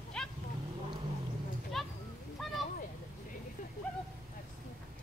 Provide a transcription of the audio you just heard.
Jump. Jump. Tunnel.